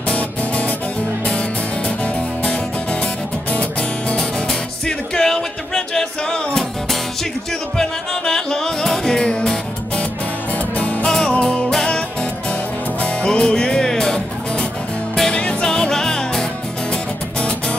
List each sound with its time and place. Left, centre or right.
0.1 s music: left
2.4 s music: left
4.2 s music: centre; by 11.1 s left
11.1 s music: centre
13.0 s music: centre